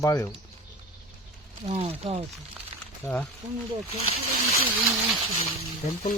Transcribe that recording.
బావి. కావచ్చు. టెంపుల్.